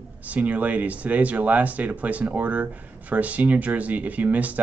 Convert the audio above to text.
Senior ladies, today is your last day to place an order for a senior jersey if you missed